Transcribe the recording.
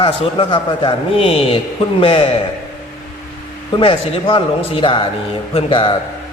ล่าสุดนะครับ อาจารย์มีคุณแม่สิริพรหลงศรีดานี่เพิ่นก็